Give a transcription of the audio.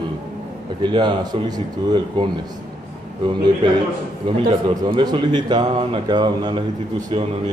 Aquella solicitud del CONES, donde 2014, donde solicitaban a cada una de las instituciones,